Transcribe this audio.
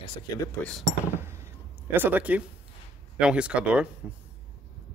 Essa aqui é depois. Essa daqui é um riscador.